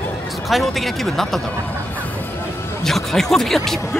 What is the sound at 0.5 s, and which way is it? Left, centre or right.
Speech, centre.